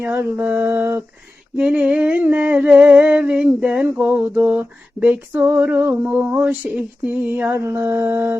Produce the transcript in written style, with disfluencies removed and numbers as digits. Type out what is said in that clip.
Gelinler evinden kovdu, bek zormuş ihtiyarlık.